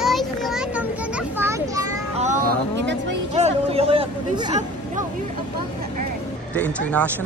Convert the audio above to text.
I feel like I'm gonna fall down. Oh, okay, that's why you just have to. We were up. No, we were above the earth. The International